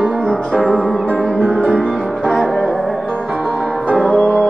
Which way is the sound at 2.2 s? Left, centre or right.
Centre.